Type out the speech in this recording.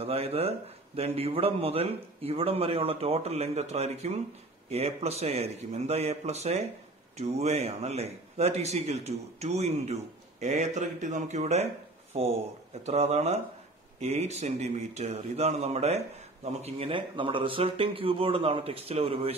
അതായത് ഇവിടം മുതൽ ഇവിടം വരെയുള്ള ടോട്ടൽ ലെങ്ത് എത്ര ആയിരിക്കും? A plus A ആയിരിക്കും. എന്താ A plus A? 2a ആണല്ലേ. That is equal to 2 into A എത്ര കിട്ടി നമുക്കിവിടെ? 4. എത്ര അതാണ്? 8 സെന്റിമീറ്റർ. ഇതാണ് നമുക്കിങ്ങനെ നമ്മുടെ റിസൾട്ടിംഗ് ക്യൂബോയിഡ് എന്നാണ് ടെക്സ്റ്റിൽ ഉപയോഗിച്ച്.